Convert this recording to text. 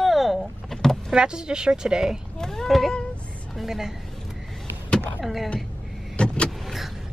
It matches your shirt today. Yes. I'm gonna.